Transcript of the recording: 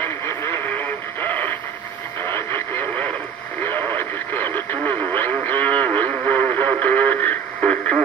Get rid of their old stuff, and I just can't let them. You know, I just can't. There's too many Ranger radios out there. There's too